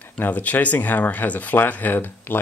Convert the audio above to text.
Now the chasing hammer has a flat head like